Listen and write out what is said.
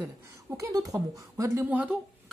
وكاين d'autres mots، وهاد les mots هادو.